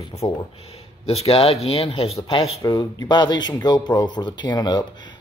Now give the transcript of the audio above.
Before. This guy, again, has the pass-through. You buy these from GoPro for the 10 and up.